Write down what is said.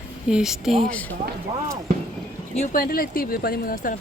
Easties. View പോയിന്റിൽ എത്തി, 13-ാം സ്ഥലം.